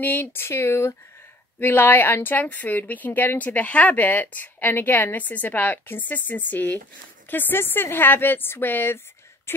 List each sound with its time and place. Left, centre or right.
0.0 s speech: left
1.6 s a woman's voice: left